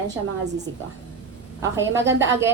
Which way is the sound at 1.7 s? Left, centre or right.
Centre.